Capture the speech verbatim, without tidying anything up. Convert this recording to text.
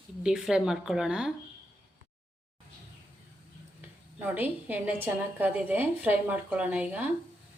Deep fry ಮಾಡ್ಕೊಳ್ಳೋಣ. ನೋಡಿ, ಎಣ್ಣೆ ಚೆನ್ನಾಗಿ ಕಾದಿದೆ. ಫ್ರೈ ಮಾಡ್ಕೊಳ್ಳೋಣ ಈಗ.